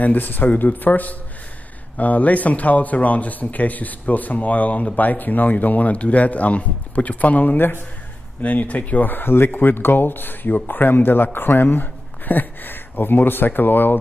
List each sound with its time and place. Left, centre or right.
0.0 s speech: left
7.5 s speech: left
8.4 s speech: left